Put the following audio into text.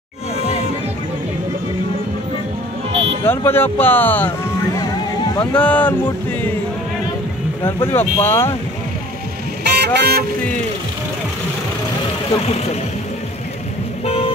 Ganpati Bappa Mangal Murti, Ganpati Bappa Mangal Murti. चल पुढे चल.